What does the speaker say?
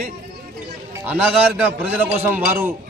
అణగారిన ప్రజల కోసం వారు.